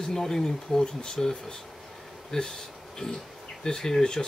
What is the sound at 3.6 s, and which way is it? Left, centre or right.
Speech, centre.